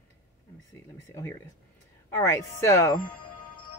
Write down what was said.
Let me see. Oh, here it is. All right, so.